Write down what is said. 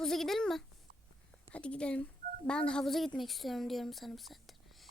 Havuza gidelim mi? Hadi gidelim. Ben de havuza gitmek istiyorum diyorum sana bir saattir.